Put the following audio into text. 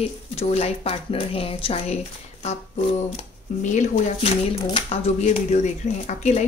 जो life partner हैं, चाहे आप मेल हो या फीमेल हो, आप जो भी ये वीडियो देख रहे हैं, आपकी लाइफ।